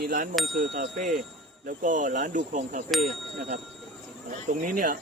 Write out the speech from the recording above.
ร้านมงเธอคาเฟ่แล้วก็ร้านดูคลองคาเฟ่นะครับ ตรงนี้เนี่ย